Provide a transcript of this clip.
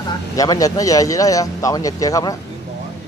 Dạ bên Nhật nó về gì đó vậy? Toàn bên Nhật về không đó.